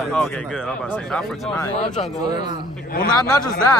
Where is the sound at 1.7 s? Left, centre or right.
Centre.